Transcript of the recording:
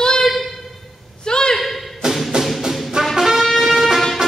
Salute! Salute!